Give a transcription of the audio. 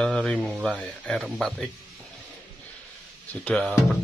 Rimula ya, R4X sudah.